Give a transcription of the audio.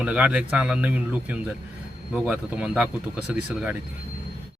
गाडीला एक चांगला नवीन लुक येऊन जाईल. बघू आता, तुम्हाला दाखवतो कसं दिसेल गाडी ती.